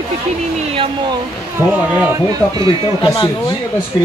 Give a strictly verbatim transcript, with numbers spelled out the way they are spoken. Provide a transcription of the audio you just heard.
Pequenininha, amor. Vamos lá, galera. Vamos estar aproveitando, cacete. Dia das Crianças.